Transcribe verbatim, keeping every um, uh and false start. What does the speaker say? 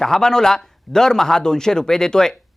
शहाबानोला दरमहा दोनशे रुपये देतोय.